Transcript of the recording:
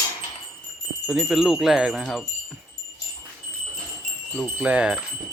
ตัวนี้เป็นลูกแรกนะครับ ลูกแรก